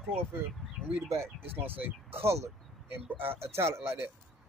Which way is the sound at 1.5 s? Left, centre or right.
Right.